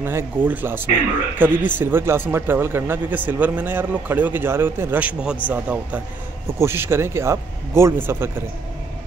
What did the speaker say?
है gold class में, कभी भी सिल्वर क्लास में मत ट्रैवल करना, क्योंकि सिल्वर में ना यार लोग खड़े होकर जा रहे होते हैं, रश बहुत ज़्यादा होता है। तो कोशिश करें कि आप गोल्ड में सफ़र करें।